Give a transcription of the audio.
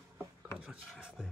観察ですね。